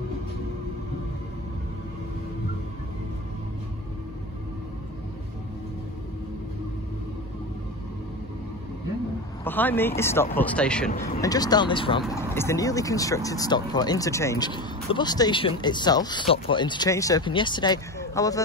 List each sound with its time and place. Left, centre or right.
9.4 s speech: centre
10.9 s speech: left
11.1 s speech: centre